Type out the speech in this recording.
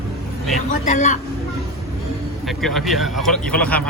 นี่ ยังก็จะหลับ แฮกเกอร์เอาพี่เอาคนอีกคนละคำ。